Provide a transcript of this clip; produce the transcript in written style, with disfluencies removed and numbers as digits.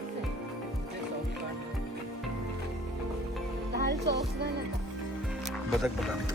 लाल सॉक्स घाल आता. बदक बघा.